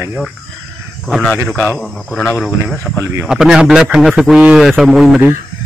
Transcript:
और कोरोना को रोकने में सफल भी होंगे। अपने यहाँ ब्लैक फंगस के कोई ऐसा कोई मरीज?